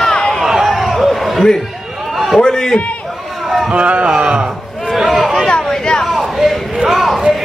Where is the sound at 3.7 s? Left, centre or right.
Right.